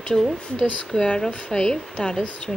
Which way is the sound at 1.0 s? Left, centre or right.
Left.